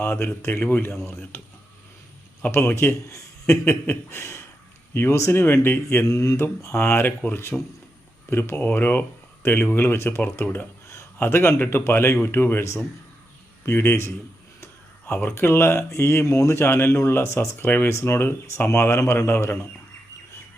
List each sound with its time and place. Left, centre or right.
0.0 s speech: left
2.5 s speech: left
6.1 s speech: left
10.8 s speech: left